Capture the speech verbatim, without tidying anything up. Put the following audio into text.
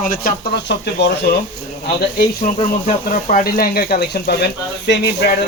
আমাদের চারতলার সবচেয়ে বড় শোরুম। আমাদের এই শোরুমটার মধ্যে আপনারা পার্টি লেহেঙ্গার কালেকশন পাবেন, সেমি ব্রাইডাল।